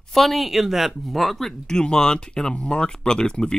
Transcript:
Funny in that Margaret Dumont in a Marx Brothers movie.